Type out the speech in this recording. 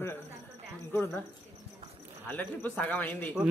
ఇంకోటి ఉందా? Already trip సగం అయింది.